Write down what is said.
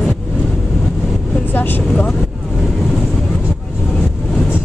Za szybko.